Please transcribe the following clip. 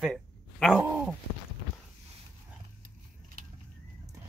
It. No.